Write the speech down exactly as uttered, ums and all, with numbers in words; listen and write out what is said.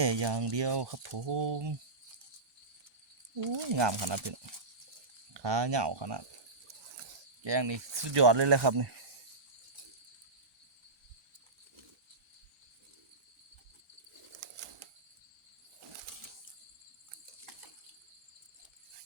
อย่างเดียวครับผม โอ้ยงามขนาดพี่น้อง ขาเหงาขนาด แกงนี่สุดยอดเลยแหละครับนี่